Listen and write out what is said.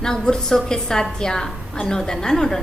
ನಾವು ಗುರುತಿಸೋಕೆ ಸಾಧ್ಯ ಅನ್ನೋದನ್ನು ನೋಡೋಣ.